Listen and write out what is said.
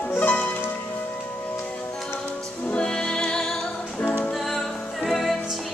Hello 12, hello 13.